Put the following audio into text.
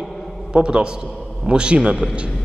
Po prostu musimy być.